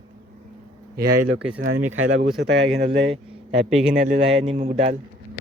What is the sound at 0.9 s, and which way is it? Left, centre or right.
Speech, right.